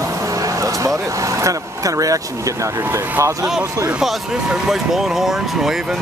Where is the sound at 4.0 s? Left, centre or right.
Centre.